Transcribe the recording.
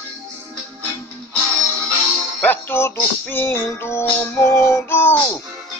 Perto do fim do mundo.